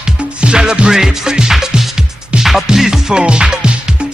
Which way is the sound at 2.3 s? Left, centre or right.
Right.